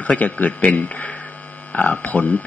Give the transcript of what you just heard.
ก็จะเกิดเป็น ผล